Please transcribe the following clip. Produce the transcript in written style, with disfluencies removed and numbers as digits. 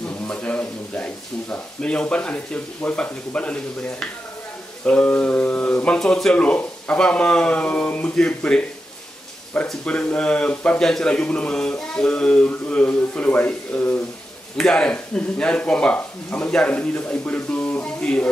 Ñoom Macha, ñoom gars yi, tout ça. Mais yow, ban année ci booy fàttaliku, ban année nga bëree arène? Man soo seetloo, avant ma mujjee bëre, parce que bëre na Pape Diagne Sera yóbbu na ma fële waay Njaareem. Ñaari combat. Xam nga Njaareem dañuy def ay bëre dóor kii.